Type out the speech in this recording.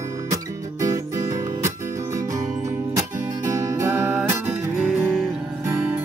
Laroeira.